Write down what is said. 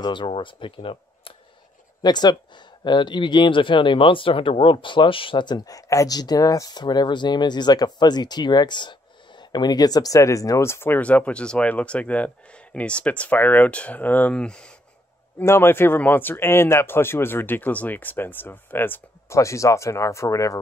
Those were worth picking up. Next up, at EB Games, I found a Monster Hunter World plush. That's an Ajinath, whatever his name is. He's like a fuzzy T-Rex. And when he gets upset, his nose flares up, which is why it looks like that. And he spits fire out. Not my favorite monster. And that plushie was ridiculously expensive, as plushies often are for whatever